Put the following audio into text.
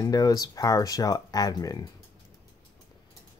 Windows PowerShell admin.